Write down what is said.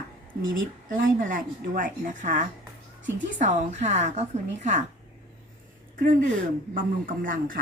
มีฤทธิ์ไล่แมลงอีกด้วยนะคะ สิ่งที่2ค่ะก็คือนี่ค่ะ เครื่องดื่มบำรุงกำลังค่ะ